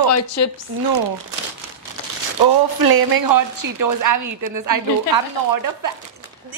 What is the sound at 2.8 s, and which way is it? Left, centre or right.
A woman's voice, right.